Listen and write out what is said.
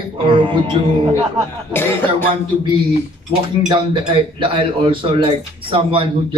Or would you later want to be walking down the aisle also like someone who